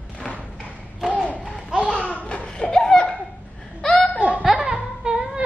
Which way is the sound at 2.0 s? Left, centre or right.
Left.